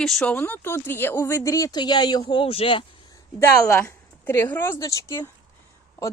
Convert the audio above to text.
Пішов. Ну, тут є у відрі, то я його вже дала три гроздочки.